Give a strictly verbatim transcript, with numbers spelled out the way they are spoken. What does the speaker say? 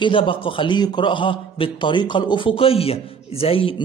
كده بخليه يقرأها بالطريقة الأفقية زي.